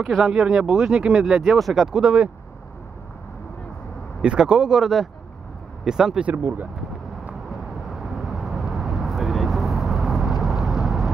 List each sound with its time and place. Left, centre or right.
0.1 s speech: centre
4.2 s speech: centre
6.2 s speech: right
7.9 s vehicle: centre